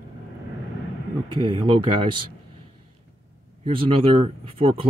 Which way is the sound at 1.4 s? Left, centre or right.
Right.